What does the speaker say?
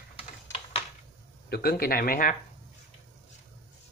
Độ cứng cây này mấy h.